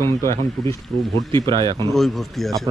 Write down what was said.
তো এখন টুরিস্ট পুরো ভর্তি প্রায় এখন। পুরোই ভর্তি আছে।